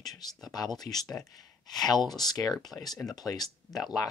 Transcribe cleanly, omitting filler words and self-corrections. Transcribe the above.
The Bible teaches that hell is a scary place and the place that